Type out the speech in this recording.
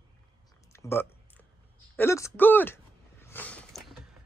But it looks good.